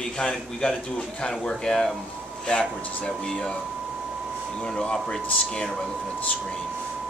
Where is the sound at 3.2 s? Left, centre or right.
Centre.